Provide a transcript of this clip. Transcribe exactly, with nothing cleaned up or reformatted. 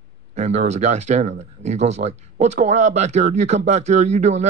And there was a guy standing there. And he goes like, what's going on back there? Do you come back there? Are you doing that?